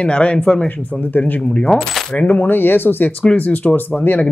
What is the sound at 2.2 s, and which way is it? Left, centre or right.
Speech, left.